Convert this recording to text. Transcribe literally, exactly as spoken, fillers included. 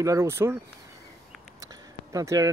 Gula rosor. Planterade.